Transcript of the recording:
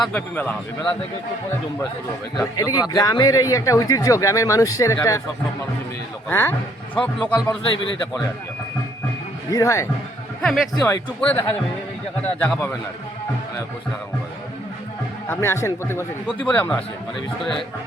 রাতব্যাপী মেলা হবে। মেলা থেকে একটু পরে জমবা শুরু হবে। এটা কি গ্রামের এই একটা ঐতিহ্য, গ্রামের মানুষের একটা? গ্রামের সব মানুষ মিলে লোকাল। হ্যাঁ? সব লোকাল মানুষরাই মিলে এটা করে আর কি। ভিড় হয়? হ্যাঁ, ম্যাক্সিমাম একটু পরে দেখা যাবে, এই জায়গাটা জায়গা পাবেন না আর কি, মানে বসে থাকার মতো জায়গা। আপনি আসেন প্রত্যেক বছর? প্রতিবারে আমরা আসি, মানে বিশেষ করে।